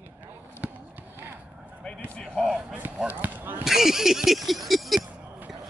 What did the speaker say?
Make this shit hard. Make it work.